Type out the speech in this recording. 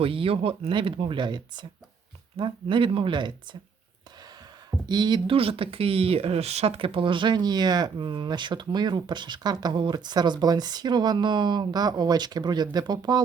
Його не відмовляється. Да? Не відмовляється. І дуже таке шатке положення насчет миру. Перша ж карта говорить, все розбалансировано, да? Овечки бродять де попало.